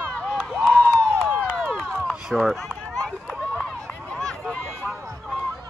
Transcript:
Short.